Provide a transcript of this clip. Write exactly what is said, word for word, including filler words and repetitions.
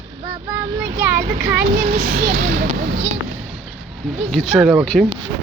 Babamla geldik. Annem iş yerinde bugün. Git şöyle bakayım.